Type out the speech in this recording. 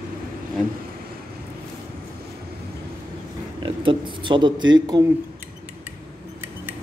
É tanto solda T como.